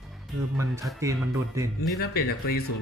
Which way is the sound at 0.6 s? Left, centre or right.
Centre.